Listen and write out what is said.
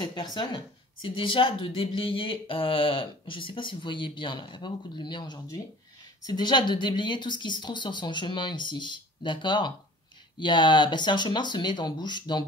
Cette personne, c'est déjà de déblayer, je ne sais pas si vous voyez bien là, il n'y a pas beaucoup de lumière aujourd'hui. C'est déjà de déblayer tout ce qui se trouve sur son chemin ici, d'accord? C'est un chemin semé d'embûches.